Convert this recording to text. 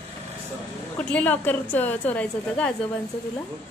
कुठले लॉकर चोरायचं होतं का आजोबांचं तुला?